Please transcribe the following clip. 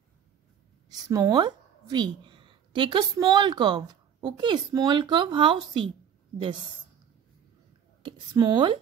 Small V. Take a small curve. Okay, small curve, how? See this. Small.